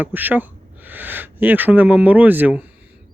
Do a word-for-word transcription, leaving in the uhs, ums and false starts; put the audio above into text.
На кущах. І якщо нема морозів,